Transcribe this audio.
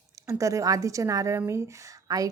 तर आधीचे नारळ मी आई.